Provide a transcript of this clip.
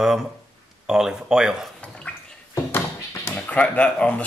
Olive oil. I'm going to crack that on the